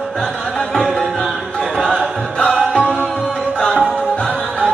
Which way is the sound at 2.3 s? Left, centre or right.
Centre.